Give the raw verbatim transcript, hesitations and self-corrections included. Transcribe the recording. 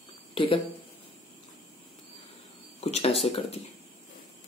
ठीक है, कुछ ऐसे कर दिए।